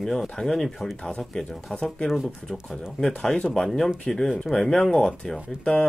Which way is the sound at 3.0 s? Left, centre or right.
Left.